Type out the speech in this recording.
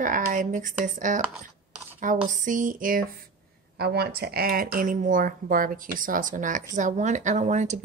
I mix this up, I will see if I want to add any more barbecue sauce or not, because I don't want it to be.